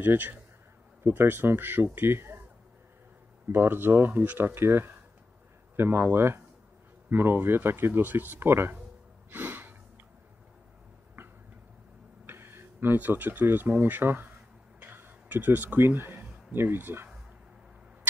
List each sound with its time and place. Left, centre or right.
0.0 s speech: right
3.5 s speech: right
9.3 s gasp: right
12.3 s speech: right
14.8 s a sound: right
16.5 s speech: right